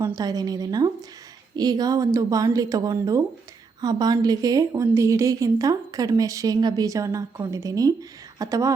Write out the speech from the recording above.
ಇದ್ದೀನಿ ಇದನ್ನು. ಈಗ ಒಂದು ಬಾಣಲಿ ತೊಗೊಂಡು ಆ ಬಾಣಲಿಗೆ ಒಂದು ಹಿಡಿಗಿಂತ ಕಡಿಮೆ ಶೇಂಗಾ ಬೀಜವನ್ನು ಹಾಕ್ಕೊಂಡಿದ್ದೀನಿ, ಅಥವಾ.